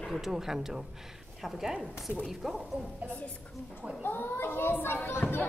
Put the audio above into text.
Your door handle. Have a go, see what you've got. Oh, this is cool. Oh, yes, I got.